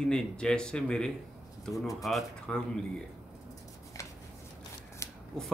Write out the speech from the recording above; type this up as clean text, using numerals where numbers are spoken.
ने जैसे मेरे दोनों हाथ थाम लिए।